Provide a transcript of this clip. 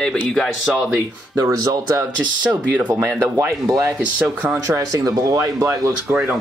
But you guys saw the result of. Just so beautiful, man. The white and black is so contrasting. The white and black looks great on